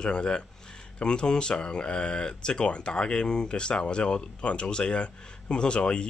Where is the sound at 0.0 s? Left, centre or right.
Left.